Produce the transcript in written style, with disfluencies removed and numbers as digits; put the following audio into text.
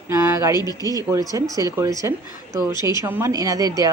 গাড়ি বিক্রি করেছেন, সেল করেছেন। তো সেই সম্মান এনাদের দেওয়া।